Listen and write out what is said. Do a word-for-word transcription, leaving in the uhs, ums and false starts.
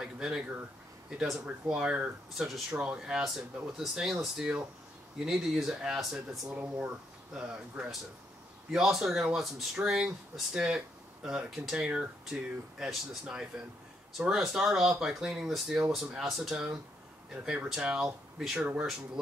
Vinegar, it doesn't require such a strong acid, but with the stainless steel, you need to use an acid that's a little more uh, aggressive. You also are gonna want some string, a stick, a container to etch this knife in. So we're gonna start off by cleaning the steel with some acetone and a paper towel. Be sure to wear some gloves.